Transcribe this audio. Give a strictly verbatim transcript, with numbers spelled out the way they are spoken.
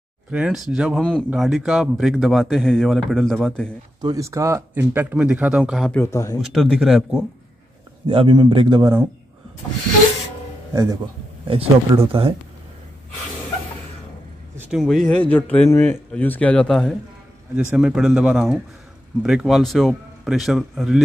Friends, जब हम गाड़ी का ब्रेक दबाते हैं, ये वाला पेडल दबाते हैं, तो इसका इम्पैक्ट मैं दिखाता हूँ कहाँ पे होता है। बूस्टर दिख रहा है आपको, अभी मैं ब्रेक दबा रहा हूँ, ये देखो ऐसे ऑपरेट होता है। सिस्टम वही है जो ट्रेन में यूज़ किया जाता है। जैसे मैं पेडल दबा रहा हूँ, ब्रेक वाल्व से वो प्रेशर रिलीज।